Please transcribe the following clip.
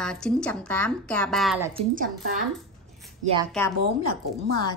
980, K3 là 980 và K4 là cũng.